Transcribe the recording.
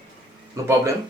No problem.